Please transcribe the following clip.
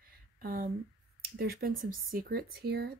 There's been some secrets here